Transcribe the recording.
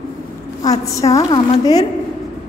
আচ্ছা, আমাদের।